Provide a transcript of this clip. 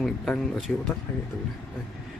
Đang ở chế độ tắt phanh điện tử này. Đây.